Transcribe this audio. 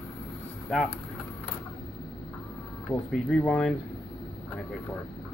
Stop. Full speed rewind. Wait, wait for it.